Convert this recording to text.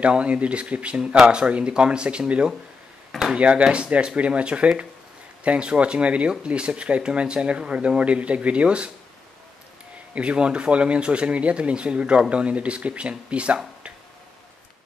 Down in the description, sorry, in the comment section below. So yeah guys, that's pretty much of it. Thanks for watching my video. Please subscribe to my channel for further more daily tech videos. If you want to follow me on social media, the links will be dropped down in the description. Peace out.